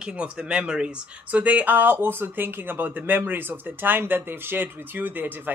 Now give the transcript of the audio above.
Of the memories. So they are also thinking about the memories of the time that they've shared with you, their device.